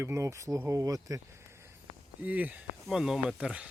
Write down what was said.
Обслуговувати. І манометр.